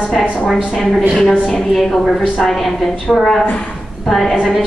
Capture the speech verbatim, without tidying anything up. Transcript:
Suspects, Orange, San Bernardino, San Diego, Riverside, and Ventura. But as I mentioned,